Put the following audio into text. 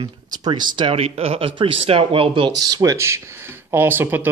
It's pretty stout, a pretty stout, well-built switch. I'll also put